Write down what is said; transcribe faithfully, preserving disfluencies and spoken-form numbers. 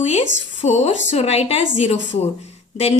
is four, so write as zero four. Then